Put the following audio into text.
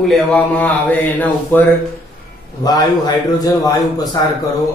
લેવામાં આવે, એના ઉપર વાયુ, હાઇડ્રોજન વાયુ પસાર કરો.